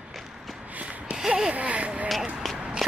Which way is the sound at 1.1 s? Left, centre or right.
Centre.